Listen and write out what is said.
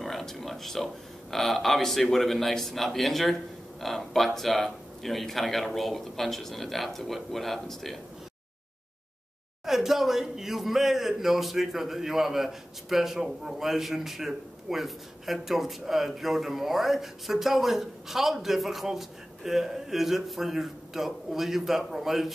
Around too much. So obviously it would have been nice to not be injured, but you know, you kind of got to roll with the punches and adapt to what happens to you. And tell me, you've made it no secret that you have a special relationship with head coach Joe D'Amore. So tell me, how difficult is it for you to leave that relationship?